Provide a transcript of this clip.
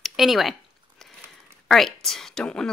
Anyway, all right, don't want to